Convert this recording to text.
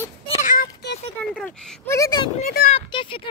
आप कैसे कंट्रोल, मुझे देखने दो आप कैसे।